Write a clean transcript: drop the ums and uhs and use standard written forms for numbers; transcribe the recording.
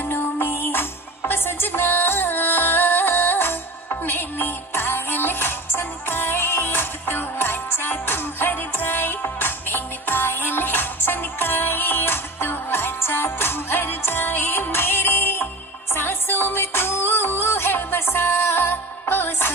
में ओ सजना, मैंने पायल है छनकाई, अब तो आजा तू हर जाई। मैंने पायल है छनकाई, अब तो आजा तू हर जाई। मेरी सांसों में तू है बसा ओ।